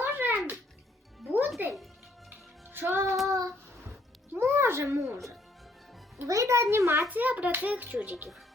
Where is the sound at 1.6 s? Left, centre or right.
Right.